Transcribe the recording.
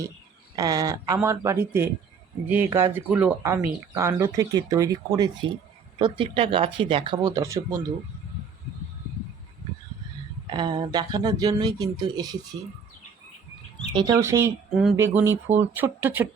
আমার বাড়িতে যে গাছগুলো আমি কাণ্ড থেকে তৈরি করেছি প্রত্যেকটা গাছই দেখাবো দর্শক বন্ধু, দেখানোর জন্যই কিন্তু এসেছি। এটাও সেই বেগুনি ফুল, ছোট্ট ছোট্ট।